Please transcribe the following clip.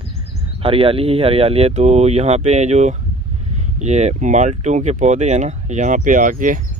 हरियाली ही हरियाली है। तो यहाँ पे जो ये माल्टों के पौधे हैं ना, यहाँ पे आके।